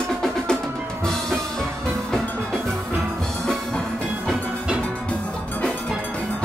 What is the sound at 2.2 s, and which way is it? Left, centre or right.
Music, centre.